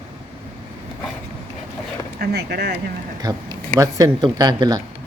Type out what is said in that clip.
อันไหนก็ได้ใช่ไหมคะ ครับ วัดเส้นตรงกลางเป็นหลัก